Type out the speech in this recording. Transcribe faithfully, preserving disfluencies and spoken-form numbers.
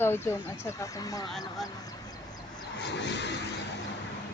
Gaojong at saka kung mga ano-ano.